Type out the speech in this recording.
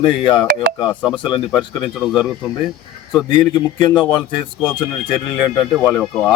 ఈ యొక్క సమస్యలన్నీ పరిష్కరించడం జరుగుతుంది. సో దీనికి ముఖ్యంగా వాళ్ళు చేసుకోవాల్సిన చర్యలు ఏంటంటే వాళ్ళ యొక్క